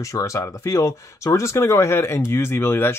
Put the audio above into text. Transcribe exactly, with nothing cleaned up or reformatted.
To our side of the field. So we're just gonna go ahead and use the ability that